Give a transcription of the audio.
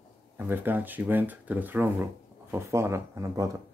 And with that, she went to the throne room of her father and her brother.